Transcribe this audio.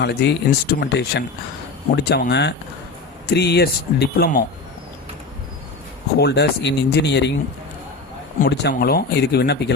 Instrumentation முடித்தவங்க, 3 years diploma holders in engineering முடித்தவங்களும் இதுக்கு விண்ணப்பிக்கலாம்.